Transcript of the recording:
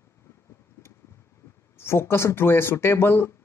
Focused through a suitable